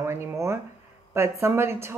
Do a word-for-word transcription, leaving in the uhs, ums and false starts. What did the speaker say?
Anymore, but somebody told